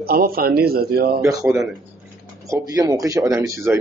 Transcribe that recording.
اما فنی زدی یا؟ به خدا نه. خب دیگه موقعی که آدمی چیزایی.